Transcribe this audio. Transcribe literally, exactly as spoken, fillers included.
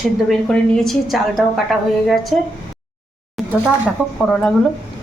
সেদ্ধ বের করে নিয়েছি, চালটাও কাটা হয়ে গেছে। সেদ্ধটা দেখো করলাগুলো।